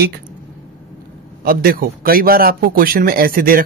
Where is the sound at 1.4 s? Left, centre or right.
Right.